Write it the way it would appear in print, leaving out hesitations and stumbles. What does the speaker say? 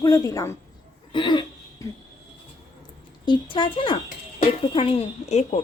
দিলাম। ইচ্ছা আছে না একটুখানি এ।